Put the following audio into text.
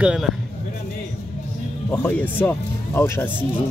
Olha só, olha o chassizinho.